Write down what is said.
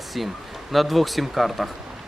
SIM на двох сім-картах.